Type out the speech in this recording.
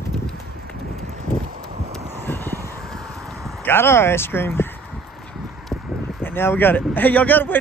Got our ice cream. And now we got it. Hey, y'all gotta wait.